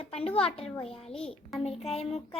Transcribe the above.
పండు వాటర్ పోయాలి. మామిడికాయ ముక్క.